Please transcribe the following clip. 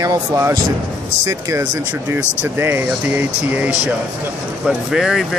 Camouflage that Sitka has introduced today at the ATA show. But very, very